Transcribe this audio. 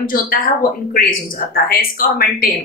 जो होता है वो इंक्रीज हो जाता है इसका और मेंटेन।